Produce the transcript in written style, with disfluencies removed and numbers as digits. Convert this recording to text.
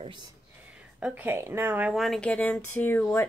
Okay, now I want to get into what